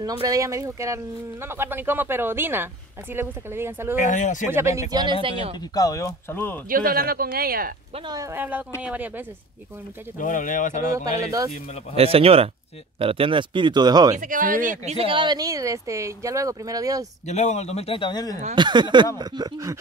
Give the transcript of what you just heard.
El nombre de ella me dijo que era, no me acuerdo ni cómo, pero Dina. Así le gusta que le digan saludos. Muchas bendiciones, señor. Identificado yo. Saludos. Yo estoy hablando con ella. Bueno, he hablado con ella varias veces y con el muchacho también. Yo hablé, saludos para los dos. Es señora, sí. Pero tiene espíritu de joven. Dice que va a venir, dice que va a venir, ya luego, primero Dios. Ya luego en el 2030 va a venir, dice.